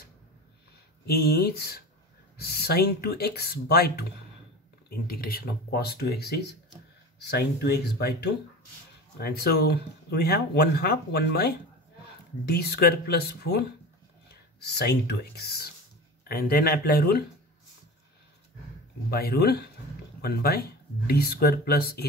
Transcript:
is sine 2x by 2. Integration of cos 2x is sine 2x by 2, and so we have 1 half 1 by d square plus 4 sine 2x, and then apply rule by rule 1 by d square plus a.